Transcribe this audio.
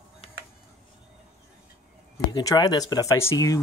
You can try this, but if I see you